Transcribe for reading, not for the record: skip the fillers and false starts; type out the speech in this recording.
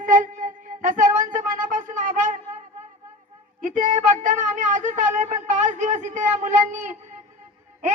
असेल, त्या सर्वांचं मनापासून आभार. इथे बघताना आम्ही आजच आलोय, पण 5 दिवस इथे या मुलांनी.